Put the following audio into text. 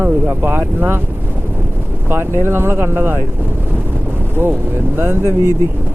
ഒഴുകുക. പാറ്റ്നയിൽ നമ്മൾ കണ്ടതായിരുന്നു. ഓ, എന്താ ഇതിന്റെ വീതി.